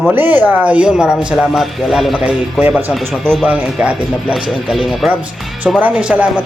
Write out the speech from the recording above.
Muli, yun, maraming salamat lalo na kay Kuya Val Santos Matubang and kay Ate na Vlogs and Kalingap Rabs. So maraming salamat.